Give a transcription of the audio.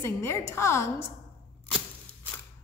Their tongues.